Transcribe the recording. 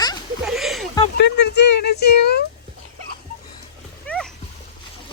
അപ്പൊ എന്തൊരു ചെയ്യണ ചെയ്യൂ?